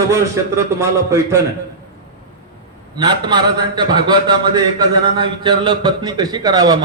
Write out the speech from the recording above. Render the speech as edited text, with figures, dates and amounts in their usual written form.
जवळ क्षेत्र तुम्हाला पैठण आहे. नाथ महाराजांच्या भागवतामध्ये एका जणांना विचारलं, पत्नी कशी करावा?